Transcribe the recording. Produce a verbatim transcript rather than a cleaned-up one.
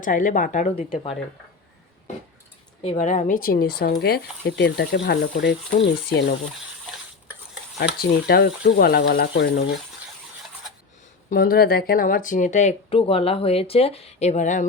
চাইলে বাটারও দিতে পারেন। এবারে আমি চিনির সঙ্গে এই তেলটাকে ভালো করে একটু মিশিয়ে নেব আর চিনিটাও একটু গলা গলা করে নেব। বন্ধুরা দেখেন, আমার চিনিটা একটু গলা হয়েছে। এবারে আমি